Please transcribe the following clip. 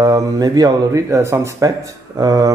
Maybe I'll read some specs.